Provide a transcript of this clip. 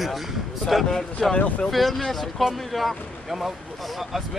Er zijn heel veel. Veel mensen komen daar. Ja, maar als wij.